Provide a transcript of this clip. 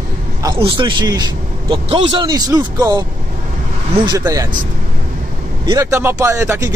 A uslyšíš to kouzelný slůvko můžete jet. Jinak ta mapa je taky.